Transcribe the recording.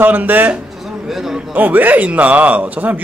하는데 저 사람 왜 나갔나? 왜 있나? 저 사람.